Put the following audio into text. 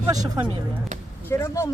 Ваша фамилия? Все равно.